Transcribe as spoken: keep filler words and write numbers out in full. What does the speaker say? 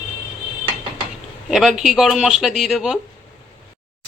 এবার ঘি গরম মশলা দিয়ে দেবো।